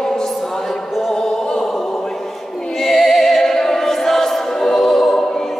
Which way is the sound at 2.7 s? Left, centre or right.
Centre.